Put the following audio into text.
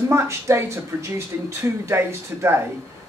Much data produced in 2 days today.